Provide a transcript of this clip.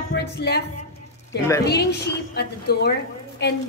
Shepherds left their bleating sheep at the door and